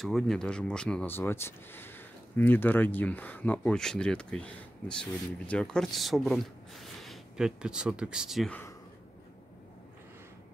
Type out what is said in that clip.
Сегодня даже можно назвать недорогим. На очень редкой на сегодня видеокарте собран 5500 XT.